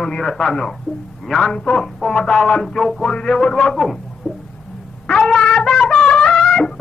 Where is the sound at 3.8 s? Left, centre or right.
Centre.